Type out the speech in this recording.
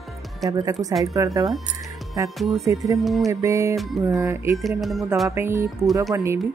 ତାପରେ ତାକୁ ସାଇଡ଼୍ କରିଦେବା। ତାକୁ ସେଇଥିରେ ମୁଁ ଏବେ ଏଇଥିରେ ମାନେ ମୁଁ ଦେବା ପାଇଁ ପୁର ବନେଇବି।